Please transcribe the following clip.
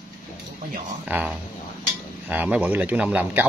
Máy nhỏ. Máy bự là chú Năm làm cái.